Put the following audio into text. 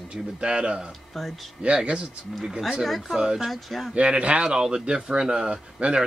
Too, but that fudge. Yeah, I guess it's be considered fudge. Fudge, yeah. Yeah, and it had all the different man, there.